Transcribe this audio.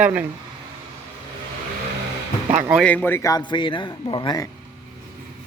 วหนึ่ง ตักเอาเองบริการฟรีนะ บอกให้